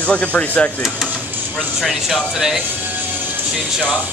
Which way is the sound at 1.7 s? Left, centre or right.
Centre.